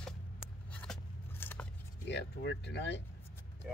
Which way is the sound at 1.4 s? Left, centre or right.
Centre.